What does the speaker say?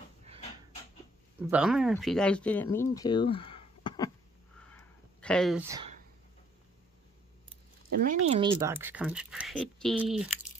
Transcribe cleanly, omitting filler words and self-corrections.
Bummer if you guys didn't mean to. Because the ManyMe box comes pretty